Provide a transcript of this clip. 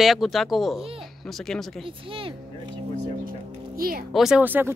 Kutako, não sei o que, não sei o que. It's him. Yeah. Oh, ese José.